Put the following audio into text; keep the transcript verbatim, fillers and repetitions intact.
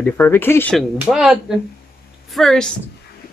Ready for vacation. But first,